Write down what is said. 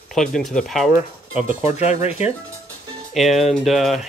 Plugged into the power of the CoreDrive right here. And